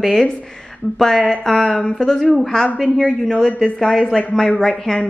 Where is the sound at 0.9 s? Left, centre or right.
Centre.